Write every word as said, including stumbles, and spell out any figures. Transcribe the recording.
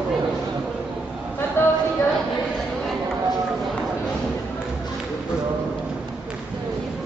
Satu, tiga.